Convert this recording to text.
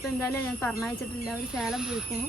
അപ്പോൾ എന്തായാലും ഞാൻ പറഞ്ഞയച്ചിട്ടില്ല, അവർ സേലം പോയിക്കണു.